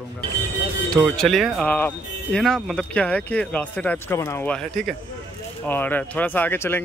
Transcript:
तो चलिए, ये ना मतलब क्या है कि रास्ते टाइप्स का बना हुआ है, ठीक है। और थोड़ा सा आगे चलेंगे।